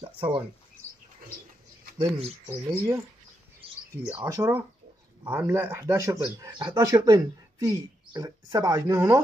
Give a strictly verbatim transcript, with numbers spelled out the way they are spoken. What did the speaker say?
لا ثواني، طن ومية في عشرة عاملة حداشر طن، حداشر طن في سبعة جنيه ونص.